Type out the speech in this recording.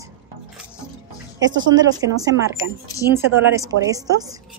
Estos son de los que no se marcan. $15 por estos.